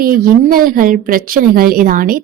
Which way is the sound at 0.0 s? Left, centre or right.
Right.